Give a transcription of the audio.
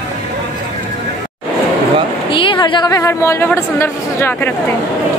ये हर जगह पे, हर मॉल में बड़ा सुंदर से सजा के रखते हैं।